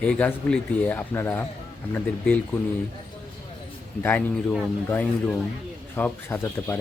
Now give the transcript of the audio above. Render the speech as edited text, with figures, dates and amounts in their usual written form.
এই গাছগুলি দিয়ে আপনারা আপনাদের balcony, dining room, drawing room সব সাজাতে পারেন।